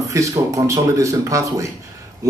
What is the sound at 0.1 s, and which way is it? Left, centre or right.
A man's voice, right.